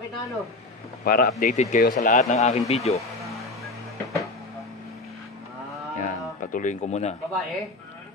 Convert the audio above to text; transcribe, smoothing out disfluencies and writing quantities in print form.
Para updated kayo sa lahat ng aking video. Yan, patuloyin ko muna. Babae?